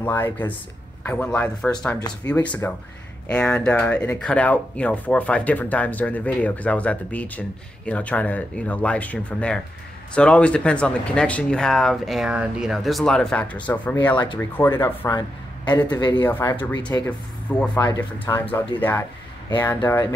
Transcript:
Live, because I went live the first time just a few weeks ago, and it cut out, 4 or 5 different times during the video because I was at the beach and, trying to, live stream from there. So it always depends on the connection you have, and, there's a lot of factors. So for me, I like to record it up front, edit the video. If I have to retake it 4 or 5 different times, I'll do that. And it